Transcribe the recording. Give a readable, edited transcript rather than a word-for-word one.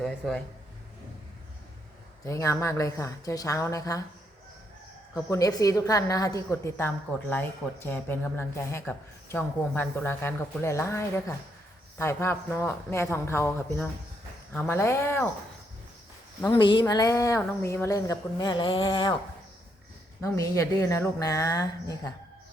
วยสวย สวยงามมากเลยค่ะ เช้าๆนะคะ ขอบคุณ FC ทุกท่านนะคะ ที่กดติดตามกดไลค์กดแชร์เป็นกำลังใจให้กับช่องควงพันตุลาการขอบคุณหลายๆด้วยค่ะ ถ่ายภาพเนาะแม่ทองเทาค่ะพี่น้อง เอามาแล้ว น้องหมีมาแล้ว น้องหมีมาเล่นกับคุณแม่แล้ว น้องหมีอย่าดื้อนะลูกนะ นี่ค่ะ